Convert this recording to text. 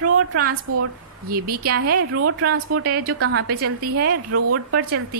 Road transport. ये भी क्या है? रोड ट्रांसपोर्ट है, जो कहाँ पे चलती है? रोड पर चलती।